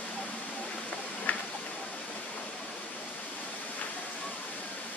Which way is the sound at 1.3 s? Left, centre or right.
Left.